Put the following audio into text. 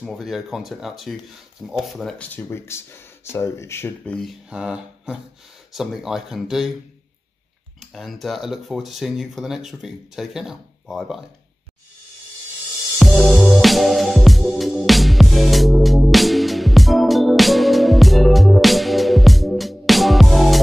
More video content out to you. I'm off for the next 2 weeks, so it should be something I can do. And I look forward to seeing you for the next review. Take care now. Bye bye.